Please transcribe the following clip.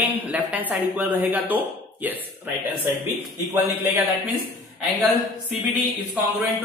Left hand side equal रहेगा तो yes, right hand side भी equal निकलेगा। That means angle CBD is congruent.